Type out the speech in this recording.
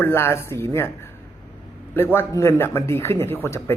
ราศีเนี่ย เรียกว่าเงินน่ะมันดีขึ้นอย่างที่ควรจะเป็น